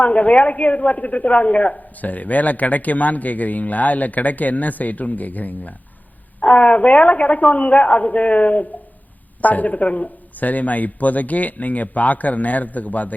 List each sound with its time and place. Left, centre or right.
0.0 s a woman's voice: left
6.4 s a woman's voice: left